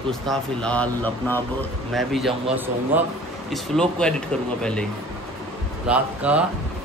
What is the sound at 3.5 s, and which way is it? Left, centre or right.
Speech, centre.